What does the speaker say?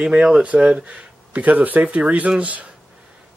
Email that said, because of safety reasons,